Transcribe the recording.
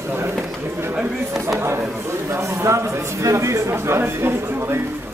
Sizden büyüksünüz.